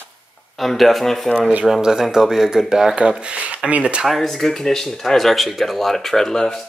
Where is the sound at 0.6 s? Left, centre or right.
Centre.